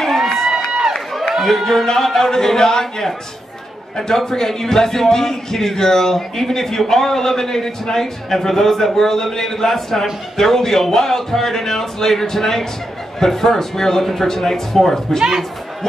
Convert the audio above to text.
You're not out of the running yet. And don't forget, even if you are, Blessed be, kitty girl. Even if you are eliminated tonight, and for those that were eliminated last time, there will be a wild card announced later tonight. But first, we are looking for tonight's fourth, which means.